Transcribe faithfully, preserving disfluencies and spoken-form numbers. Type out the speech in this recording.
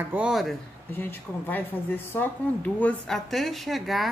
Agora, a gente vai fazer só com duas até chegar.